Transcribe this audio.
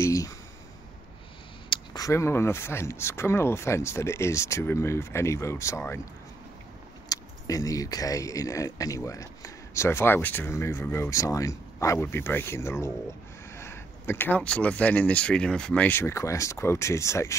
The criminal offence that it is to remove any road sign in the UK, in anywhere. So if I was to remove a road sign, I would be breaking the law. The council have then, in this Freedom of Information request, quoted section